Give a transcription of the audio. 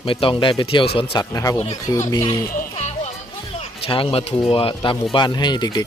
ไม่ต้องได้ไปเที่ยวสวนสัตว์นะครับผมคือมี ช้างมาทัวร์ตามหมู่บ้านให้เด็ก